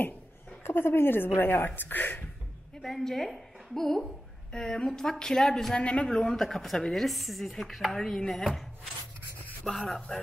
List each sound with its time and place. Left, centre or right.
0.7 s a woman's voice: left
2.8 s a woman's voice: centre
5.8 s a man's voice: left
6.0 s a woman's voice: centre
6.4 s speech: centre
9.7 s a woman's voice: centre